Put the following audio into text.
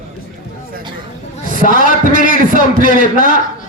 7 minute संपलेले आहेत ना.